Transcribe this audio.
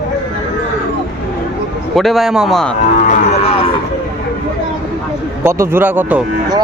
কোটে ভাই মামা? কত জোড়া কত?